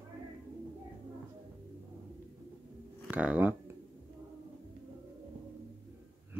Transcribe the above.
40.